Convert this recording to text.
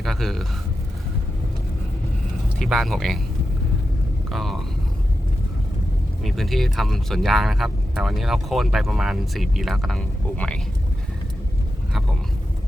ก็คือ ที่บ้านผมเอง ก็ มีพื้นที่ทำสวนยางนะครับ แต่วันนี้เราโค่นไปประมาณ 4 ปีแล้วกำลังปลูกใหม่ ครับผม